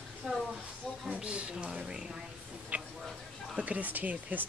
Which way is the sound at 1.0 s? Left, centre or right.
Right.